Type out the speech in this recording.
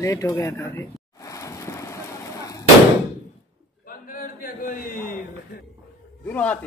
Late हो गया काफ़ी। 15 रुपया। दोनों हाथ।